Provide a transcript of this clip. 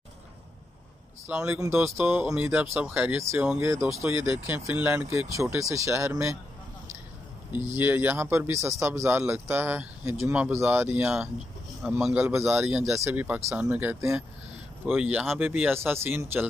अस्सलाम वालेकुम दोस्तों, उम्मीद है आप सब खैरियत से होंगे। दोस्तों ये देखें, फ़िनलैंड के एक छोटे से शहर में ये यहाँ पर भी सस्ता बाज़ार लगता है, जुम्मा बाज़ार या मंगल बाज़ार या जैसे भी पाकिस्तान में कहते हैं, तो यहाँ पे भी ऐसा सीन चल।